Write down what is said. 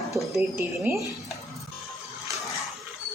ತುರಿದು ಇಟ್ಟಿದ್ದೀನಿ.